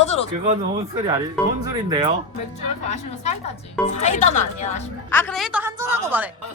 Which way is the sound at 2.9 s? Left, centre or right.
Left.